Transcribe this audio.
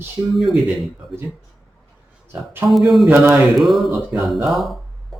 16이 되니까, 그지? 자, 평균 변화율은 어떻게 한다?